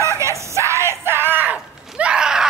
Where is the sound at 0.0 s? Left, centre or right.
Right.